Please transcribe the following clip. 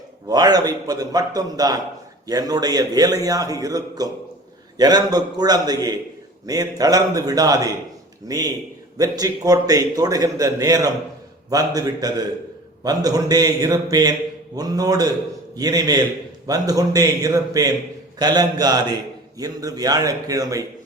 வாழ வைப்பது மட்டும்தான் என்னுடைய வேலையாக இருக்கும். என் அன்பு குழந்தையே, நீ தளர்ந்து விடாதே. நீ வெற்றி கோட்டை தொடுகின்ற நேரம் வந்துவிட்டது. வந்து கொண்டே இருப்பேன் உன்னோடு, இனிமேல் வந்து கொண்டே இருப்பேன், கலங்காதே. இன்று வியாழக்கிழமை.